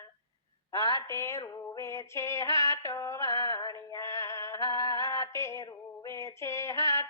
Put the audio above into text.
હાટે રૂવે છે હાટ વાણિયા, હાટે રૂવે છે હાટ.